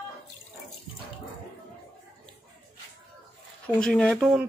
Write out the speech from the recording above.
Fungsinya itu